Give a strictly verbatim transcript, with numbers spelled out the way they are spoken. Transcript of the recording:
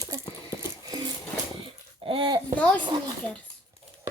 Е, Знову снікерс.